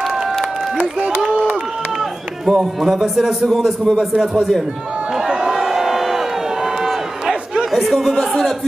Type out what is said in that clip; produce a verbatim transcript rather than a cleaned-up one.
Bon, on a passé la seconde, est-ce qu'on peut passer la troisième? Est-ce qu'on peut passer la